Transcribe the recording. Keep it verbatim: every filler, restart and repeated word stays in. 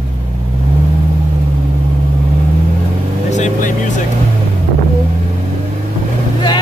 They say play music.